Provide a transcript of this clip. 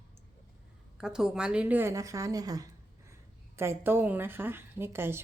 ก็ถูกมาเรื่อยๆนะคะเนี่ยค่ะ ไก่โต้งนะคะ นี่ไก่